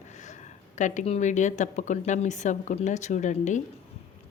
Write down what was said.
Cutting video తప్పకుండా miss అవ్వకుండా చూడండి.